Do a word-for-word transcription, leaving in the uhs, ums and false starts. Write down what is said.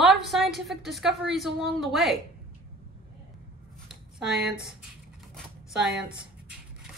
Lot of scientific discoveries along the way. Science. Science.